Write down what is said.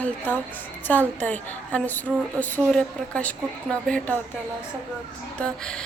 घालताव चालतंय. आणि सूर्यप्रकाश कुठनं भेटाव त्याला सगळं तिथं.